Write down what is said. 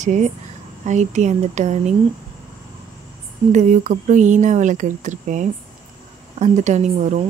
ID அந்த turning. இந்த வியூக்கு அப்புறம் ஈனா விளக்கு எடுத்திருப்பேன், அந்த டேர்னிங் வரும்.